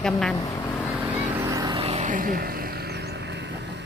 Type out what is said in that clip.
กำนัน ดูสิ